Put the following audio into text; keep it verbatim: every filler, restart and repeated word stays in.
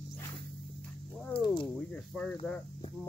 Whoa, we just fired that.